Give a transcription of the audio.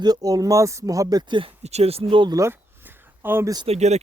Olmaz muhabbeti içerisinde oldular. Ama biz de gerek.